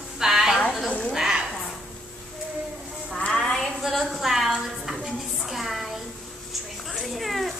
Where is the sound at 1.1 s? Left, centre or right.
Centre.